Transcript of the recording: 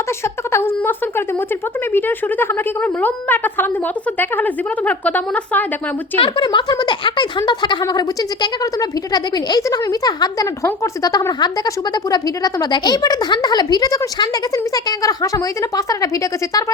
কথা সত্য কথা উন্মোচন করে দিই, বুঝছেন? প্রথমে ভিডিওর শুরুতে আমরা কি করলাম, লম্বা একটা সালাম দিব, অথচ দেখা হলে জীবনে তোমরা কথা মনে হয় দেখো না, বুঝছেন? তারপরে মাথার মধ্যে একটাই ধান্দা থাকে আমার ঘরে, বুঝছেন, যে কেঙ্কা করে তোমরা ভিডিওটা দেখবেন। এই জন্য আমি মিথ্যা হাত দেনা ঢং করছি, যাতে আমার হাত দেখা সুবাদে পুরো ভিডিওটা তোমরা দেখো। এইবারে ধান্দা হলো ভিডিও যখন সামনে গেছেন মিথ্যা কেঙ্কা করে হাসাম, ওই জন্য পাঁচটা ভিডিও করছি। তারপরে।